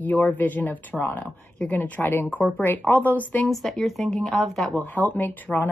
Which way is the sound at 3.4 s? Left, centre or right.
Centre.